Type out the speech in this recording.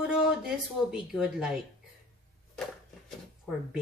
This will be good like for